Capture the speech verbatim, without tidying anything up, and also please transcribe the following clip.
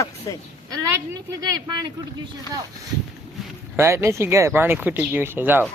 Light નથી ગઈ, પાણી ખૂટી ગયું છે, જાઓ. લાઈટ નથી ગઈ, પાણી ખૂટી ગયું છે, જાઓ.